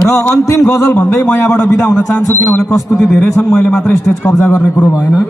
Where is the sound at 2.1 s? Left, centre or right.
Left.